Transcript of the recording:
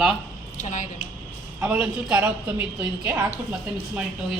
ಚೆನ್ನಾಗಿದೆ. ಅವಾಗ ಒಂಚೂರು ಖಾರ ಉಪ್ಪು ಕಮ್ಮಿ ಇತ್ತು, ಇದಕ್ಕೆ ಹಾಕ್ಬಿಟ್ಟು ಮತ್ತೆ ಮಿಕ್ಸ್ ಮಾಡಿಟ್ಟು ಹೋಗಿ.